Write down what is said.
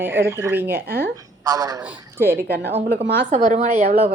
எடுத்துருவீங்க. ஆ? ஆமாங்க. சரி கண்ணு, உங்களுக்கு மாத வருமானம் எவ்வளோ?